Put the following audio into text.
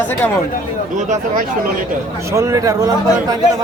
আছে কেমন? দুধ আছে ভাই 16 লিটার। 16 লিটার। রোলান পালান টাঙ্কিতে।